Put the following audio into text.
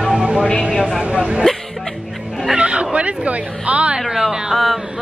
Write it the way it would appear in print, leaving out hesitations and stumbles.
What is going on? I don't know.